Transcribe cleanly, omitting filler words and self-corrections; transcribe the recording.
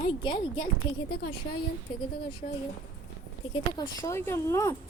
Gel gel, teke tek aşağı gel. Teke tek aşağı gel. Teke tek aşağı gel lan.